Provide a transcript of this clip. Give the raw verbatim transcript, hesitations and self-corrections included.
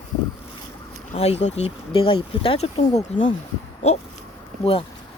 아, 이거 잎, 내가 잎을 따줬던 거구나. 어? 뭐야?